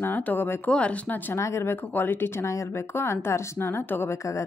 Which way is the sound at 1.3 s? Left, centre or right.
Left.